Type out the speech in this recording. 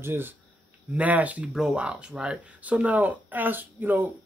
Just nasty blowouts, right? So now, as you know,